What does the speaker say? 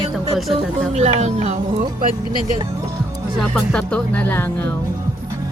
Tungkol sa tato. Kong langaw. Pag nag Usapang tato na langaw.